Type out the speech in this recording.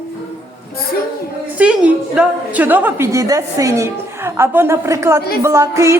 Синій. Синій, да, чудово підійде синій. Або, наприклад, блакитний.